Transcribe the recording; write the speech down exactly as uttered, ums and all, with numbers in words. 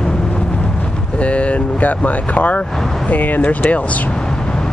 And got my car, and there's Dale's.